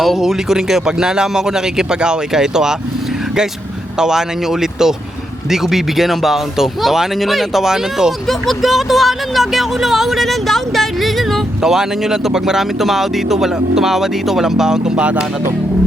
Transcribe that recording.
Mahuhuli ko rin kayo. Pag nalaman ko nakikipag-away ka, ito ha. Guys, tawanan nyo ulit to. Hindi ko bibigyan ng baon to. Tawanan nyo lang ng tawanan to. Huwag niyo ako tawanan. Lagi ako nawawala ng down dahil yun, no? Tawanan nyo lang to. Pag maraming tumawa dito, walang baon tong bata na to.